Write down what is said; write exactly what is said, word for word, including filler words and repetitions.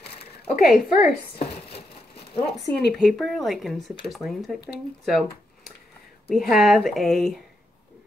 Okay, first, I don't see any paper like in Citrus Lane type thing. So we have a